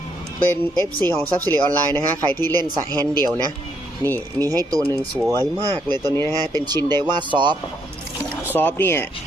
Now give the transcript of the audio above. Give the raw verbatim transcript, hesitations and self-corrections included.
เป็น FC ของซับซิลิออนไลน์นะฮะ ใครที่เล่นสายแฮนด์เดี่ยวนะ นี่มีให้ตัวหนึ่งสวยมากเลยตัวนี้นะฮะ เป็นชินไดว่า soft soft เนี่ย